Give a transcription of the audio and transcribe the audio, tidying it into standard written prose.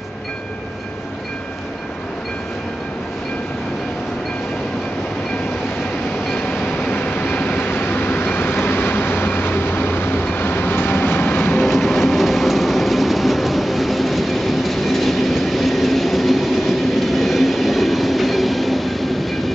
(no speech)